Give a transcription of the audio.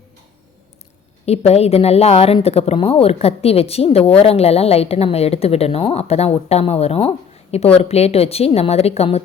இப்போ இது நல்லா ஆறுனதுக்கப்புறமா ஒரு கத்தி வச்சு இந்த ஓரங்களெல்லாம் லைட்டாக நம்ம எடுத்து விடணும். அப்போ தான் ஒட்டாமல் வரும். இப்போ ஒரு பிளேட் வச்சு இந்த மாதிரி.